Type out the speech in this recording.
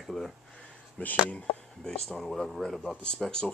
Machine based on what I've read about the specs so